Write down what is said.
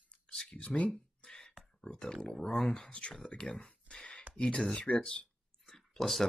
Excuse me, wrote that a little wrong. Let's try that again. E to the 3x plus 7.